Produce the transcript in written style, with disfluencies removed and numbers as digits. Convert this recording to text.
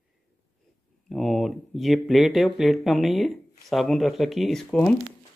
और ये प्लेट है, और प्लेट पे हमने ये साबुन रख रखी है, इसको हम।